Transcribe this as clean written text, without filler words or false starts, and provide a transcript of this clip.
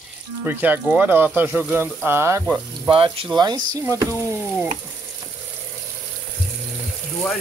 Porque agora ela tá jogando a água, bate lá em cima do